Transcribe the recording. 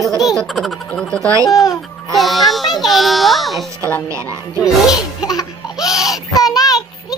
Tutoy. Ampay kay nimo. Ay, kalami na. So next,